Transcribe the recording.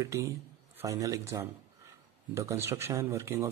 Final exam. The construction and working of.